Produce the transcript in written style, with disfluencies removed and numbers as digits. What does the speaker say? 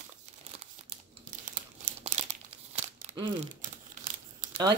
I like